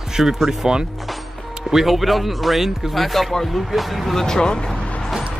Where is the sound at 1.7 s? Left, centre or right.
Centre.